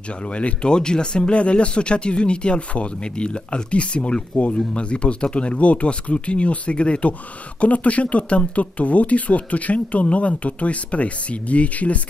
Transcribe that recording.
Lo ha eletto oggi l'Assemblea degli Associati Riuniti al Formedil. Altissimo il quorum riportato nel voto a scrutinio segreto, con 888 voti su 898 espressi, 10 le